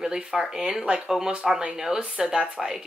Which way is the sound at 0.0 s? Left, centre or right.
Centre.